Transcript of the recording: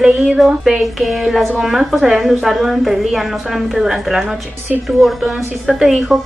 Leído de que las gomas pues se deben de usar durante el día, no solamente durante la noche. Si tu ortodoncista te dijo